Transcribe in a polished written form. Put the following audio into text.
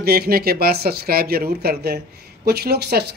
देखने के बाद सब्सक्राइब ज़रूर कर दें। कुछ लोग।